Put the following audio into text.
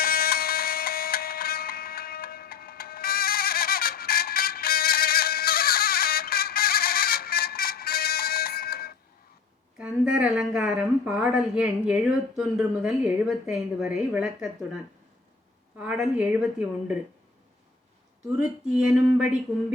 கந்தர் அலங்காரம் பாடல் எண் 71 முதல் 75 வரை விளக்கத்துடன். பாடல் 71. துருத்தியெனும்படி கும்பி.